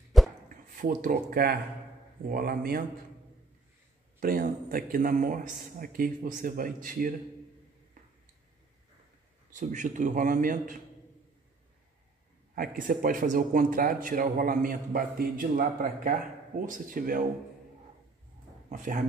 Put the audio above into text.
For trocar o rolamento, prenda aqui na morsa, aqui você vai e tira, substitui o rolamento. Aqui você pode fazer o contrário, tirar o rolamento, bater de lá para cá, ou se tiver uma ferramenta.